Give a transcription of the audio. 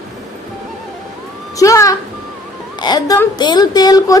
চ, একদম তেল তেল।